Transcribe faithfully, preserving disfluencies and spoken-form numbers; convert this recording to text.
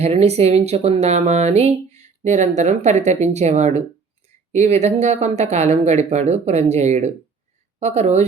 హరిని సేవించుకుందామా అని నిరంతరం పరితపించేవాడు. ఈ విధంగా కొంతకాలం గడిపాడు పురంజయుడు. ఒకరోజు.